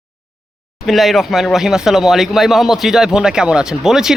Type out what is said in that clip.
বিসমিল্লাহির রহমানির রহিম। আসসালামু আলাইকুম। আমি মোহাম্মদ হৃদয়। বোনরা কেমন আছেন? বলেছি।